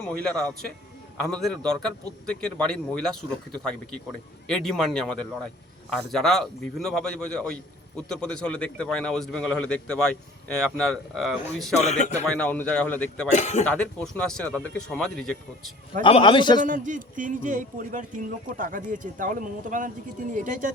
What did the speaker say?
মহিলারা আছে, আমাদের দরকার প্রত্যেকের বাড়ির মহিলা সুরক্ষিত থাকবে কি করে, এই ডিমান্ড নিয়ে আমাদের লড়াই। আর যারা বিভিন্নভাবে ওই উত্তরপ্রদেশ হলে দেখতে পায় না, ওয়েস্ট বেঙ্গল হলে দেখতে পায়, আপনার উড়িষ্যা হলে দেখতে পায় না, অন্য জায়গায় হলে দেখতে পায়, তাদের প্রশ্ন আসছে না, তাদেরকে সমাজ রিজেক্ট করছে। আমি মমতা ব্যানার্জি তিনি যে এই পরিবার 3 লক্ষ টাকা দিয়েছে, তাহলে মমতা ব্যানার্জি কি তিনি এটাই চাচ্ছেন?